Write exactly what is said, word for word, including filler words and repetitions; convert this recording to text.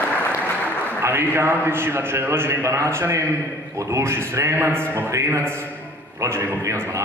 A Mika Antić, inače rođeni Banaćanin, po duši Sremac, Mokrinac, rođeni Mokrinac Banaćanin.